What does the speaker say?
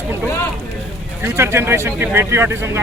Future జనరేషన్కి patriotism.